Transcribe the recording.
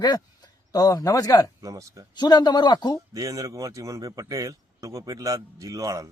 Okay, તો નમસ્કાર. નમસ્કાર. શું નામ તમારું આખું? દેવેન્દ્ર કુમાર ચિમનભાઈ પટેલ, તાલુકો પેટલાદ, જિલ્લો આણંદ.